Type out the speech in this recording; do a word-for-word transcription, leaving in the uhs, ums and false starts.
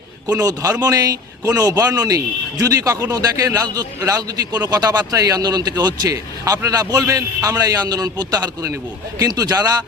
কোনো ধর্ম নেই, কোনো বর্ণ নেই। যদি কখনো দেখেন রাজনৈতিক কোনো কথাবার্তা এই আন্দোলন থেকে হচ্ছে, আপনারা বলবেন, আমরা এই আন্দোলন প্রত্যাহার করে নেব। কিন্তু যারা